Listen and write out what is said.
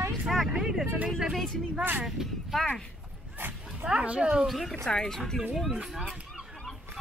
Ja, ik weet het. Alleen wij weten niet waar. Waar? Daar zo. Hoe druk het daar is met die hond.